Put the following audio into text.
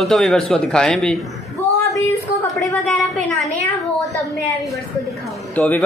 तो व्यूअर्स को दिखाएं भी। वो अभी उसको कपड़े वगैरह पहनाने हैं, वो तब मैं व्यूअर्स को दिखाऊंगी। तो।